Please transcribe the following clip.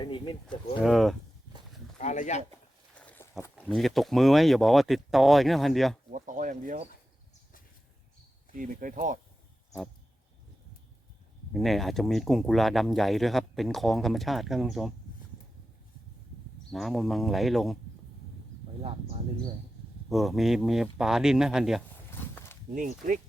อีกนิด เออ ปลาระยะ ครับมีกระตุกมือไหมอย่าบอกว่าติดตออีกนะพันเดียว หัวตออย่างเดียวครับที่ไม่เคยทอด ไม่แน่อาจจะมีกุ้งกุลาดำใหญ่ด้วยครับ เป็นคลองธรรมชาติครับท่านผู้ชม น้ำมันมังไหลลง ไปลากมาเรื่อย เออ มีปลาดิ้นไหมพันเดียว ๆ นิ่งกริก